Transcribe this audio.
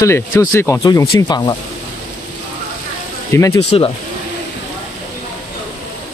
这里就是广州永庆坊了，里面就是了。